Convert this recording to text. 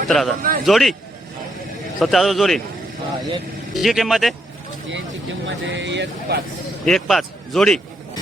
70,000 जोडी, 70,000 जोडी. जी किंमत आहे? यांची किंमत आहे 1.5. 1.5 जोडी.